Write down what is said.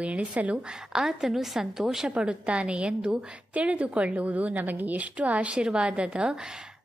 ಎಣಿಸಲು ಆತನು ಸಂತೋಷಪಡುತ್ತಾನೆ ಎಂದು ತಿಳಿದುಕೊಳ್ಳುವುದು ನಮಗೆ ಎಷ್ಟು ಆಶೀರ್ವಾದದ.